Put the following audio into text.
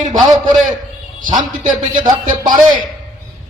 নির্বাহ করে শান্তিতে বেঁচে থাকতে পারে।